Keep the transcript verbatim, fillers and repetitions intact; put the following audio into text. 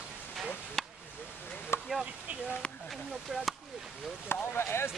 Ja, ja, und noch platziert. Sauber Eis.